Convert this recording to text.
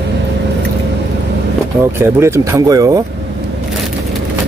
오케이, 물에 좀 담궈요.